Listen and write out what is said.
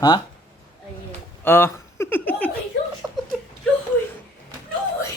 Ha? Oh. Oh my gosh! No way! No way!